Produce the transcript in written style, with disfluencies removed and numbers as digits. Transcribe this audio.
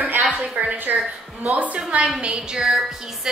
From Ashley Furniture, most of my major pieces.